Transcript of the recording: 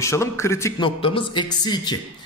Kritik noktamız eksi 2.